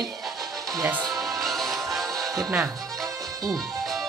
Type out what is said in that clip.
Yes. Tiếp nào.